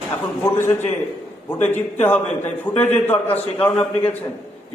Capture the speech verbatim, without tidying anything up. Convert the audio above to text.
এখন ভোট এসেছে, ভোটে জিততে হবে, তাই ফুটেজের দরকার, সে কারণে আপনি গেছেন।